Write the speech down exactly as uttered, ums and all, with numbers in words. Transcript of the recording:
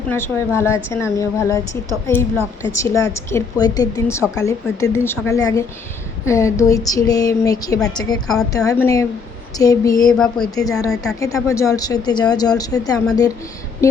আপনারা সবাই ভালো আছেন, আমিও ভালো আছি। তো এই ব্লগটা ছিল আজকের পৈতের দিন সকালে। পৈতের দিন সকালে আগে দই চিড়ে মেখে বাচ্চাকে খাওয়াতে হয়, মানে যে বিয়ে বা পৈতে যাওয়ার হয় তাকে। তারপর জল সইতে যাওয়া, জল সইতে আমাদের।